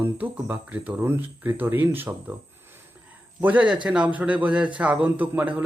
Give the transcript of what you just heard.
আগন্তুক বা কৃতঋণ শব্দ। বোঝা যাচ্ছে, নাম শুনে বোঝা যাচ্ছে আগন্তুক মানে হলো।